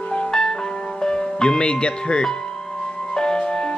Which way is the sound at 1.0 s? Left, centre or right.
Centre.